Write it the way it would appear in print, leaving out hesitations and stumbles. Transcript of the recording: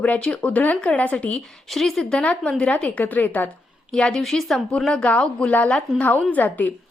खोबऱ्याची उधळण करण्यासाठी श्री सिद्धनाथ मंदिरात एकत्र येतात. या दिवशी संपूर्ण गाव गुलालात न्हावून जाते.